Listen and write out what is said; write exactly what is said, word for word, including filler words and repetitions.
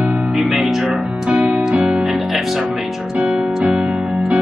B major, and F sharp major.